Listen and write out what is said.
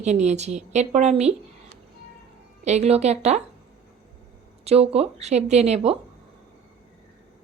নিয়েছি। এরপর আমি এগুলোকে একটা চৌকো শেপ দিয়ে নেব।